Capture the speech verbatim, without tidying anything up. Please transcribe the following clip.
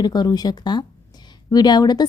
करू शकता. व्हिडिओ आवडत.